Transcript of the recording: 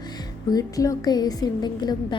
വീട്ടിലൊക്കെ AC ഉണ്ടെങ്കിലും.